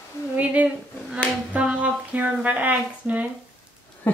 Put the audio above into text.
We did my thumb off camera by accident.